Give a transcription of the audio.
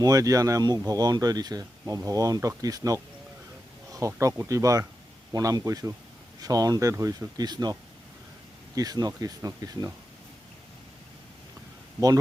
মই দিয়া নাই, মোক ভগৱন্তই দিছে। মই ভগৱন্ত কৃষ্ণক শত কোটিবাৰ প্ৰণাম কৰিছোঁ, চৰণতে ধৰিছোঁ। কৃষ্ণ কৃষ্ণ কৃষ্ণ কৃষ্ণ। বন্ধু।